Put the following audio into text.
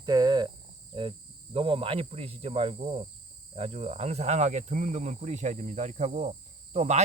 때 너무 많이 뿌리시지 말고 아주 앙상하게 드문드문 뿌리셔야 됩니다. 이렇게 하고 또 많이.